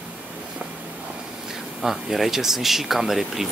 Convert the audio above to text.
Iar aici sunt și camere private.